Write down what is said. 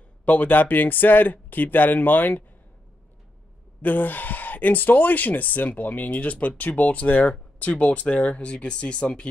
But with that being said, keep that in mind. The installation is simple. I mean, you just put two bolts there, two bolts there. As you can see, some